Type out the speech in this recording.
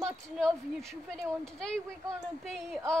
Back to another YouTube video, and today we're going to be